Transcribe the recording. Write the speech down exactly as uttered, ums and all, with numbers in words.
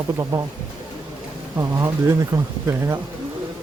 അപ്പോൾ തപ്പണം. ആ, ദേ നിൽക്കണം തേങ്ങ.